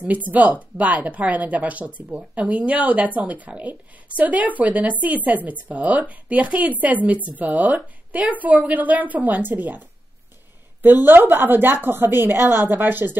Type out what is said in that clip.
Mitzvot by the Par Helem Davar Shel Tzibur, and we know that's only karet. So therefore, the Nasi says mitzvot, the Yachid says mitzvot. Therefore, we're going to learn from one to the other.